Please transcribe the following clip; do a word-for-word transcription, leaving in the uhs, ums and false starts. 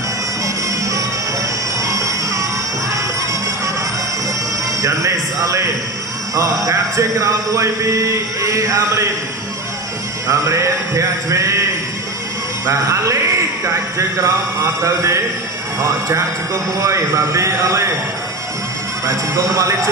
Janis Ali អកាប់ជើងក្រោមមួយពីអេអាមរិនអាមរិនធាក់ឆ្វេងបាទអាលីកាច់ជើងក្រោមអត់ទៅទេអចាក់ជង្គង់មួយបាទពីអាលីបាទជង្គង់របស់អាលី។